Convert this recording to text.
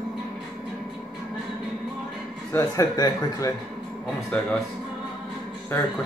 So let's head there quickly. Almost there, guys. Very quick.